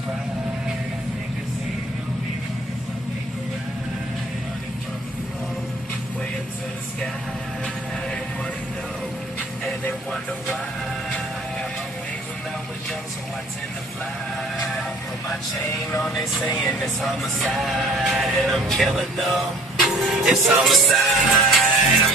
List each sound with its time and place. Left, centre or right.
14.6 s music: centre